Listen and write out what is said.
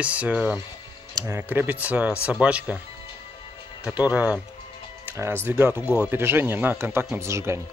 Здесь крепится собачка, которая сдвигает угол опережения на контактном зажигании.